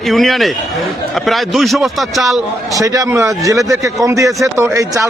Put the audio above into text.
ইউনিয়নে প্রায় 200 বস্তা চাল সেটা জেলেদেরকে কম দিয়েছে। তো এই চাল।